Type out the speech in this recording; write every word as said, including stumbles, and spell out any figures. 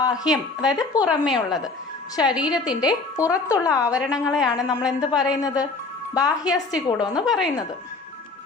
ബാഹ്യം അതായത് പുറമേ ഉള്ളത്. ശരീരത്തിന്റെ പുറത്തുള്ള ആവരണങ്ങളെയാണ് നമ്മൾ എന്ത് പറയുന്നത്? ബാഹ്യാസ്ഥികൂടം എന്ന് പറയുന്നത്.